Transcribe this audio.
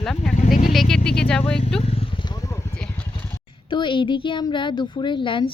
এখন দেখি লেকের দিকে যাব একটু। তো এইদিকে আমরা দুপুরের লাঞ্চ।